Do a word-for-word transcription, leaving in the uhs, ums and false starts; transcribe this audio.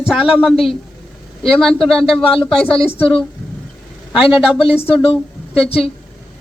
చాలామంది ఏమంటున్నారు అంటే వాళ్ళు పైసలు ఇస్తురు, ఆయన డబ్బులు ఇస్తుండు తెచ్చి.